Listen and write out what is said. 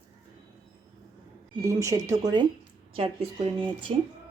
ডিম সেদ্ধ করে 4 পিস করে নিয়েছি।